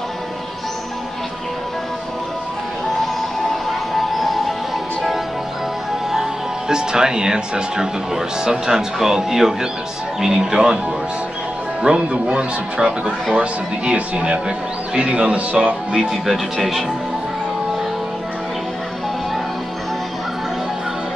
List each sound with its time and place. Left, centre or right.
3.9 s a sound: centre
6.7 s speech: centre
11.8 s speech: right
15.9 s speech: centre